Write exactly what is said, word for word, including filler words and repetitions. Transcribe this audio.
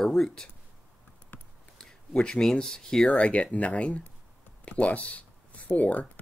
Root, which means here I get nine plus four.